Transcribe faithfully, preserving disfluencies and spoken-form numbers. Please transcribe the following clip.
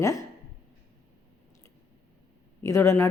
இதோட நடு.